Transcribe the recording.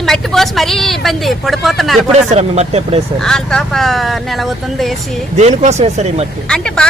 మట్టి పోసి మరీ ఇబ్బంది పడిపోతున్నారు. ఎప్పుడు వేస్తారా మీ మట్టి? ఎప్పుడు వేస్తారు? అంత నెల అవుతుంది వేసి. దేనికోసం వేస్తారు ఈ మట్టి? అంటే బాగా.